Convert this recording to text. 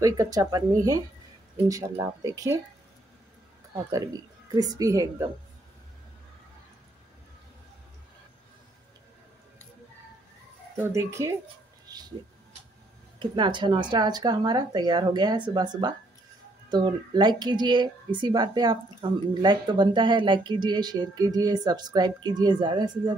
कोई कच्चापन नहीं है। इंशाल्लाह आप देखिए, खाकर भी क्रिस्पी है एकदम। तो देखिए कितना अच्छा नाश्ता आज का हमारा तैयार हो गया है सुबह सुबह। तो लाइक कीजिए, इसी बात पे आप हम लाइक तो बनता है, लाइक कीजिए, शेयर कीजिए, सब्सक्राइब कीजिए ज़्यादा से ज़्यादा।